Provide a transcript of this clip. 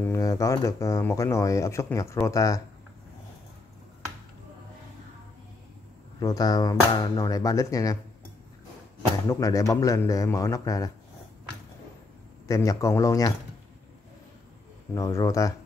Có được một cái nồi áp suất Nhật Rota. Rota 3, nồi này 3 lít nha anh em. Đây, nút này để bấm lên để mở nắp ra đây. Tem Nhật còn luôn nha. Nồi Rota.